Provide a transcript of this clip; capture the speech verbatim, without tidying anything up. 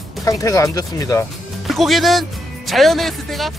상태가 안 좋습니다. 물고기는 자연에 있을 때가.